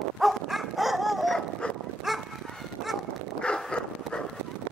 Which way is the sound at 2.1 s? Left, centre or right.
Centre.